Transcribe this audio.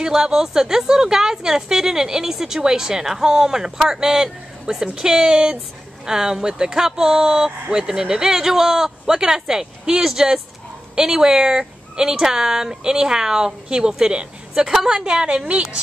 Levels. So this little guy's gonna fit in any situation, a home, an apartment, with some kids, with a couple, with an individual. What can I say? He is just anywhere, anytime, anyhow, he will fit in. So come on down and meet.